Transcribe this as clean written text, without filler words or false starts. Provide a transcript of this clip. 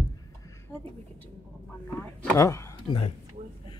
I don't think we could do more than one night. Oh, no. It's worth it.